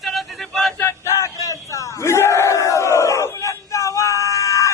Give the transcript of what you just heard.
बाळासाहेब ठाकरेंचा. बुलंद आवाज.